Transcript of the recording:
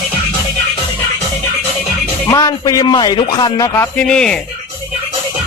ม่านฟิล์มใหม่ทุกคันนะครับที่นี่